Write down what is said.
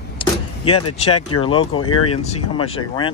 You have to check your local area and see how much they rent.